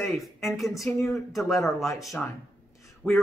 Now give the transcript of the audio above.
Safe and continue to let our light shine. We are